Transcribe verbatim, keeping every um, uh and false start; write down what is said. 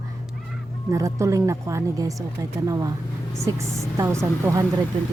Naratuling na ko ani, guys. Okay, tanawa, six thousand two hundred twenty.